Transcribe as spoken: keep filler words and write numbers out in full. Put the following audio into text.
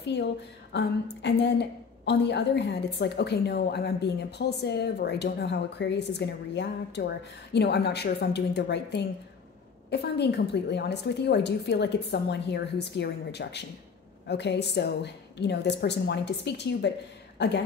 Feel. Um, and then on the other hand, it's like, okay, no, I'm, I'm being impulsive, or I don't know how Aquarius is gonna react, or, you know, I'm not sure if I'm doing the right thing. If I'm being completely honest with you, I do feel like it's someone here who's fearing rejection. Okay, so, you know, this person wanting to speak to you, but again,